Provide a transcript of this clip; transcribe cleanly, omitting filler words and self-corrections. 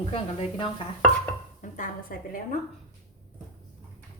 เครื่องกันเลยพี่น้องค่ะ น้ำตาลเราใส่ไปแล้วเนาะ